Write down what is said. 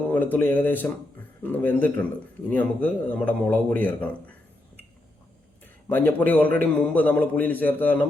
വെളുത്തുള്ളി ഏകദേശം വെന്തിട്ടുണ്ട്. ഇനി നമുക്ക് നമ്മുടെ മുളക് പൊടി ചേർക്കണം. മഞ്ഞൾപ്പൊടി ഓൾറെഡി മുമ്പ് നമ്മൾ പുളിയിൽ ചേർത്ത കാരണം.